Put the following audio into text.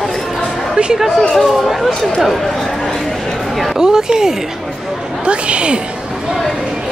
We can go to the Walmart. Listen to. Oh, look at it. Look at it.